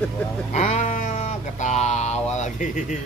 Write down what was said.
Ah, ketawa lagi.